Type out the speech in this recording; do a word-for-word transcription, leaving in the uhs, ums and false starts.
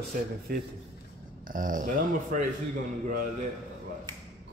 Seven fifty. Oh. But I'm afraid she's gonna grow out of that like.